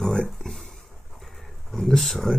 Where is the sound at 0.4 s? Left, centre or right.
Centre.